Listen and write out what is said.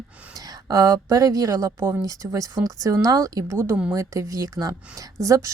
Перевірила повністю весь функціонал і буду мити вікна.